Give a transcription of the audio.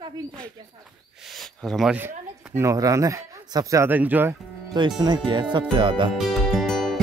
और हमारी नोहरा ने सबसे ज़्यादा इंजॉय तो इसने किया है, सबसे ज़्यादा।